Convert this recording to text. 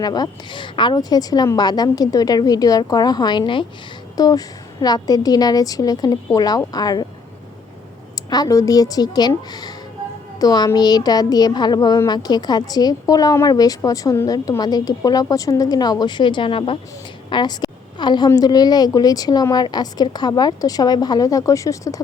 জানাবা। আরও খেয়েছিলাম বাদাম, কিন্তু এটার ভিডিও আর করা হয় নাই। তো রাতের ডিনারে ছিল এখানে পোলাও আর আলু দিয়ে চিকেন। তো আমি এটা দিয়ে ভালোভাবে মাখিয়ে খাচ্ছি। পোলাও আমার বেশ পছন্দের, তোমাদের কি পোলাও পছন্দ কিনা অবশ্যই জানাবা। আর আজকে আলহামদুলিল্লাহ এগুলোই ছিল আমার আজকের খাবার। তো সবাই ভালো থাকো, সুস্থ থাকো।